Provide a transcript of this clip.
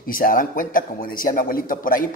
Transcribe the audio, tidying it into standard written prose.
Y se darán cuenta, como decía mi abuelito por ahí,